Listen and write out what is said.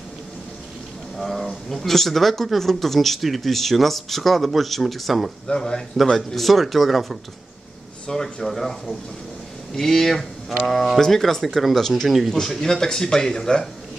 Ну, плюс. Слушай, давай купим фруктов на 4000. У нас шоколада больше, чем этих самых. Давай. Давай, 40 килограмм фруктов. 40 килограмм фруктов. И возьми красный карандаш, ничего не видно. Слушай, и на такси поедем, да?